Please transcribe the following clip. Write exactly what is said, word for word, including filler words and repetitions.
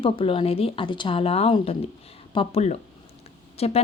పప్పులో అనేది అది చాలా ఉంటుంది పప్పుల్లో. చెప్పాను.